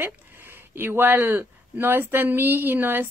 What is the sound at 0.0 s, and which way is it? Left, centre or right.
A woman's voice, right.